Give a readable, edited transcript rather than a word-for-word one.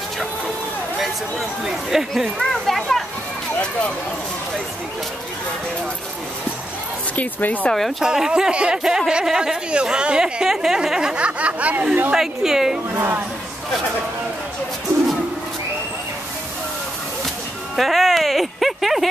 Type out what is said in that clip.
Make some room, please. Make some room, back up. Back up. Excuse me, sorry, I'm trying to... Oh, okay. That belongs to you, huh? Yeah. Okay. Thank you. Hey!